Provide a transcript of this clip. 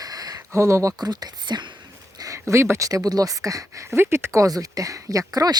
Голова крутиться. Вибачте, будь ласка, ви підказуйте, як краще.